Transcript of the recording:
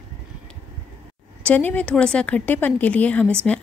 चने में थोड़ा सा खट्टेपन के लिए हम इसमें